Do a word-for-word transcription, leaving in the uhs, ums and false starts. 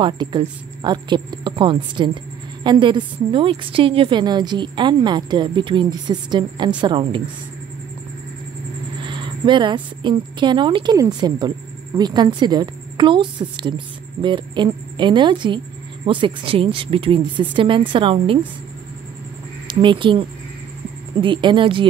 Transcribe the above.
Particles are kept a constant and there is no exchange of energy and matter between the system and surroundings. Whereas in canonical ensemble, we considered closed systems where en- energy was exchanged between the system and surroundings, making the energy